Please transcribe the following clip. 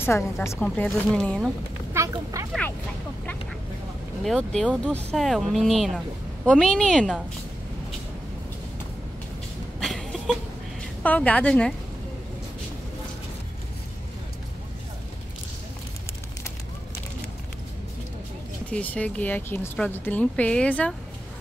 Só, gente, as comprinhas dos meninos. Vai comprar mais, vai comprar mais. Meu Deus do céu, menina. Ô, menina! Folgadas, né? Cheguei aqui nos produtos de limpeza.